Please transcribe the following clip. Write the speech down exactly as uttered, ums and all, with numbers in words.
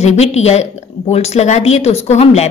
रिबिट या बोल्ट्स लगा दिए तो उसको हम लैप।